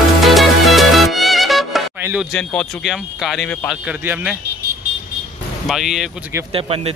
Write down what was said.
Finally Ujjain पहुंच चुके हैं हम, कार यहीं पे पार्क कर दिया हमने। बाकी ये कुछ गिफ्ट है पंडित।